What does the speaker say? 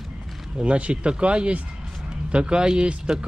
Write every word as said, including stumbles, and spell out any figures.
Значить, така є, така є, така.